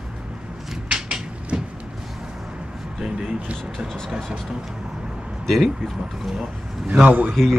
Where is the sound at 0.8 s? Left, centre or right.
Right.